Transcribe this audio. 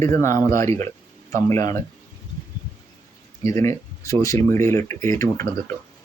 നാമധാരികൾ തമ്മിലാണ് ഇതിന് സോഷ്യൽ മീഡിയയിൽ ഏറ്റുമുട്ടുന്നത് കേട്ടോ.